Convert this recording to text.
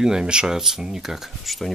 Глиной мешаются, ну никак. Что